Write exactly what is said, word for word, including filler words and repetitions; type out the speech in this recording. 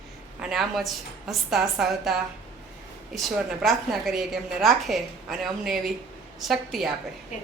અને આમ જ હસતા હસાવતા ઈશ્વરને પ્રાર્થના કરીએ કે એમને રાખે અને અમને એવી શક્તિ આપે.